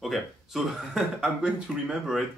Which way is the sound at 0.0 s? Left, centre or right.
Centre.